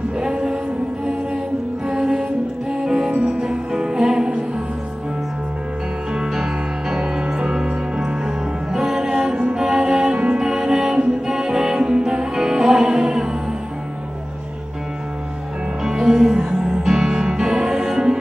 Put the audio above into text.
Better, better, better, better, better. Better, better, better, better, better.